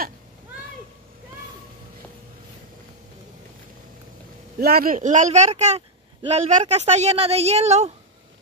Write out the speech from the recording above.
La alberca está llena de hielo.